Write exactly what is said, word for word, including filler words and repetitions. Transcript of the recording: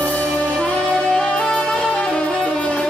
(no speech)